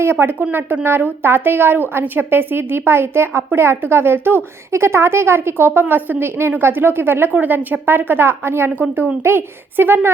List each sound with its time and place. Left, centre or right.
0.0 s a woman's voice: right
4.7 s speech: right
5.8 s a woman's voice: right
8.7 s speech: right
9.2 s a woman's voice: right